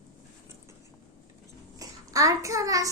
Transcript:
Arkadaşlar.